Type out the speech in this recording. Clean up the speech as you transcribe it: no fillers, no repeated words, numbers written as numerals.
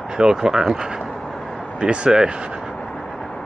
Hill climb. Be safe.